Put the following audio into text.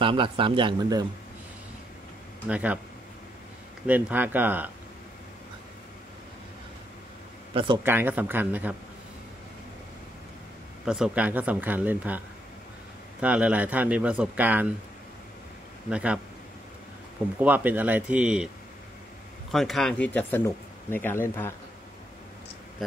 3 หลัก 3 อย่างเหมือนเดิม นะครับ เล่นพระก็ ประสบการณ์ก็สำคัญนะครับ ประสบการณ์ก็สำคัญเล่นพระ ถ้าหลายๆท่านมีประสบการณ์ นะครับ ผมก็ว่าเป็นอะไรที่ ค่อนข้างที่จะสนุกในการเล่นพระ แต่